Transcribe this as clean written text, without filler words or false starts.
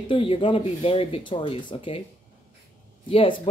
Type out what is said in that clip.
You're going to be very victorious, okay? Yes,